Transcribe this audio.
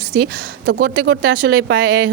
তো করতে করতে আসলে প্রায়।